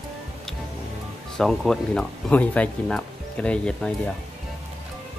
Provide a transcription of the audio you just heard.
ສອງຄົນພີ່ນ້ອງ ບໍ່ມີໃຜກິນນຳ ກໍເລີຍເຮັດໜ້ອຍດຽວ.